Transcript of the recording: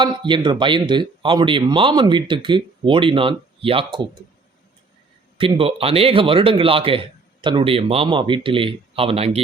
என்று பயந்து அவனுடைய மாமன் வீட்டுக்கு ஓடினான் யாக்கோபு. பின்பு அநேக வருடங்களாக தன்னுடைய மாமா வீட்டிலே அவன் அங்கே.